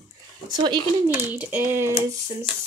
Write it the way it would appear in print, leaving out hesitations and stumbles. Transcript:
So what you're going to need is some